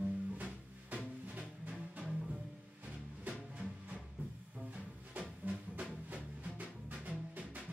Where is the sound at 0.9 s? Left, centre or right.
Right.